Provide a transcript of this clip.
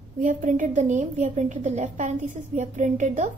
We have printed the name, we have printed the left parenthesis, we have printed the